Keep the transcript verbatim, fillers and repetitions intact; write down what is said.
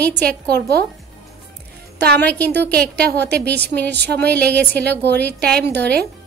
Check করব। তো আমার কিন্তু কেকটা হতে বিশ মিনিট সময় লেগেছিল ঘড়ির টাইম ধরে।